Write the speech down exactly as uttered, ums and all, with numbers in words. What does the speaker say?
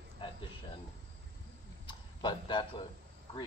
Addition. But that's a Greek.